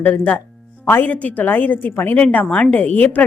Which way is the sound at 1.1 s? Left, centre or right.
Left.